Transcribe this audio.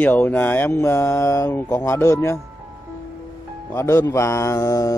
Nhiều là em có hóa đơn nhá, hóa đơn và.